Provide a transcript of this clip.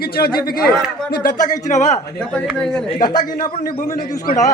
ఇచ్చినావు జీపీకి? నువ్వు దత్తక ఇచ్చినావా? దత్తక ఇచ్చినప్పుడు నీ భూమి నువ్వు చూసుకుంటావా?